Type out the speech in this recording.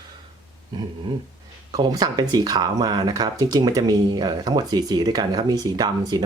ของผมสั่งเป็นสีขาวมานะครับ จริง ๆ มันจะมีทั้งหมด4สีด้วยกันนะครับ มีสีดำสี